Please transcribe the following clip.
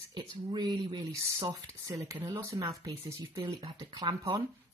It's really, really soft silicone. A lot of mouthpieces you feel you have to clamp on.